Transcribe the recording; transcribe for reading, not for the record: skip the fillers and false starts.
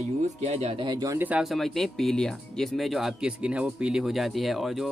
Use किया जाता है। जॉन्डिस आप समझते हैं पीलिया, जिसमें जो आपकी स्किन है वो पीली हो जाती है और जो